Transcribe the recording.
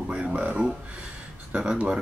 Pemain baru, sedangkan.